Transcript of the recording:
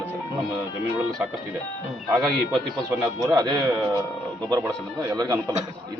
Sir. ನಮ್ಮ ಜಮೀನುಗಳಲ್ಲಿ ಸಾಕಷ್ಟು ಇದೆ. ಹಾಗಾಗಿ 20-20-0-13 ಅದೇ ಗೊಬ್ಬರ ಬಳಸೋದ್ರಿಂದ ಎಲ್ಲರಿಗೂ ಅನುಕೂಲ ಆಗ್ತದೆ.